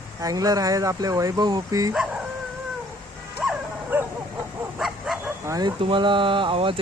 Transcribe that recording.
Angler आहेत आपले वैभव होपी. आणि तुम्हाला आवाज.